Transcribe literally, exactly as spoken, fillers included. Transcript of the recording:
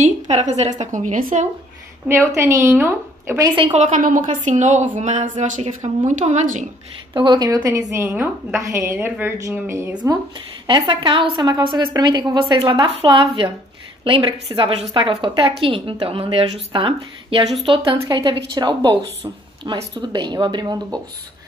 E para fazer esta combinação, meu teninho. Eu pensei em colocar meu mocassim novo, mas eu achei que ia ficar muito arrumadinho. Então, eu coloquei meu tênisinho da Renner, verdinho mesmo. Essa calça é uma calça que eu experimentei com vocês lá da Flávia. Lembra que precisava ajustar, que ela ficou até aqui? Então, mandei ajustar. E ajustou tanto que aí teve que tirar o bolso. Mas tudo bem, eu abri mão do bolso.